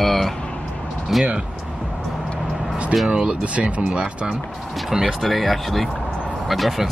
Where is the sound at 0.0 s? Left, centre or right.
Centre.